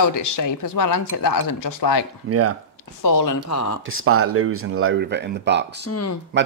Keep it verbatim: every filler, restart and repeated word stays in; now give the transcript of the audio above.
Held its shape as well, hasn't it? That hasn't just like Yeah. fallen apart. Despite losing a load of it in the box. Mm.